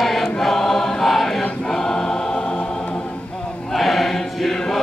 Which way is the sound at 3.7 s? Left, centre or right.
Centre.